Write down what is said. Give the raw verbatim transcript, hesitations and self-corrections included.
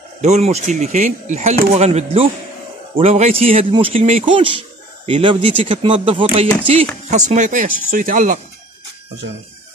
هذا هو المشكل اللي كاين. الحل هو غنبدلوه، ولا بغيتي هذا المشكل ما يكونش، الا بديتي كتنظف وطيحتيه خاصك ما يطيحش، خصو يتعلق.